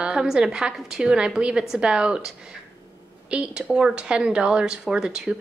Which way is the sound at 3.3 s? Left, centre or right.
Right.